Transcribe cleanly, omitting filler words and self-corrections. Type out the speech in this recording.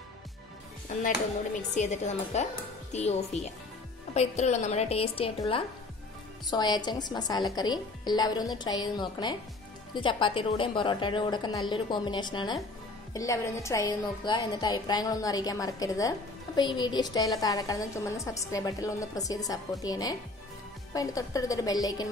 നന്നായിട്ട് ഒന്നുകൂടി മിക്സ് ചെയ്തിട്ട് നമുക്ക് തീ ഓഫ് ചെയ്യാം. അപ്പോൾ ഇത്രയുള്ളൂ നമ്മുടെ ടേസ്റ്റി ആയിട്ടുള്ള സോയാ ചങ്ക്സ് മസാലക്കറി. എല്ലാവരും ഒന്ന് ട്രൈ ചെയ്ത് നോക്കണേ. ഇത് ചപ്പാത്തിയുടെ കൂടെയും പൊറോട്ടയുടെ കൂടെയൊക്കെ നല്ലൊരു കോമ്പിനേഷനാണ്. എല്ലാവരും ഒന്ന് ട്രൈ ചെയ്ത് നോക്കുക. എന്നിട്ട് അഭിപ്രായങ്ങളൊന്നും അറിയിക്കാൻ മറക്കരുത്. അപ്പോൾ ഈ വീഡിയോ ഇഷ്ടമായാൽ താഴെ കാണുന്ന ചുമന്ന സബ്സ്ക്രൈബ് ബട്ടണിൽ ഒന്ന് പ്രസ് ചെയ്ത് സപ്പോർട്ട് ചെയ്യണേ. അപ്പോൾ അതിന്റെ തൊട്ടടുത്തൊരു ബെല്ലൈക്കൺ.